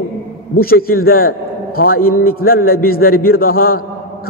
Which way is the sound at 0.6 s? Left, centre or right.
Left.